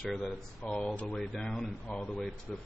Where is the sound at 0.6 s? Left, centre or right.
Centre.